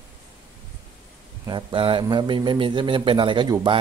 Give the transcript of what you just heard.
นะครับไม่จำเป็นอะไรก็อยู่บ้าน